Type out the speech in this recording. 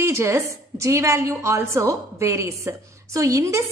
G value also varies. So in this